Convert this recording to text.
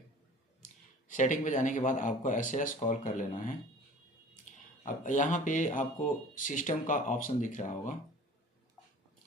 Setting पे जाने के बाद आपको ऐसे स्क्रॉल कर लेना है। अब यहाँ पे आपको सिस्टम का ऑप्शन दिख रहा होगा।